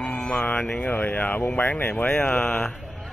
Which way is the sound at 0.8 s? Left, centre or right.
Left.